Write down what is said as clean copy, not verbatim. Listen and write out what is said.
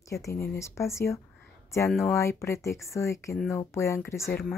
Ya tienen espacio, ya no hay pretexto de que no puedan crecer más.